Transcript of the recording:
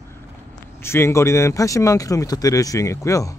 주행거리는 80만 킬로미터대를 주행했고요.